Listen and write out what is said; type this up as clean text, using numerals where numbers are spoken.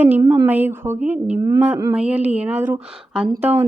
ನಿಮ್ಮ ಮೈಗೆ ಹೋಗಿ ನಿಮ್ಮ ಮೈಯಲ್ಲಿ ಏನಾದರೂ ಅಂಥ ಒಂದು.